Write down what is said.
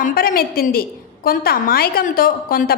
కంపరమెత్తింది. కొంత అమాయకంతో, కొంత.